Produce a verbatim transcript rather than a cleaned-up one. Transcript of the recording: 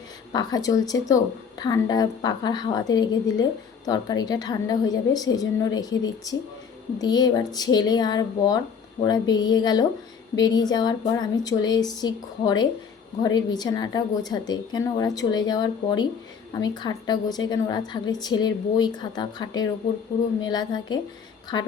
পাখা চলছে তো ঠান্ডা, পাখার হাওয়াতে রেখে দিলে তরকারিটা ঠান্ডা হয়ে যাবে, সেই জন্য রেখে দিচ্ছি। দিয়ে এবার ছেলে আর বর ওরা বেরিয়ে গেল। বেরিয়ে যাওয়ার পর আমি চলে এসেছি ঘরে, ঘরের বিছানাটা গোছাতে। কেন ওরা চলে যাওয়ার পরই আমি খাটটা গোছাই, কেন ওরা থাকলে ছেলের বই খাতা খাটের ওপর পুরো মেলা থাকে, খাট।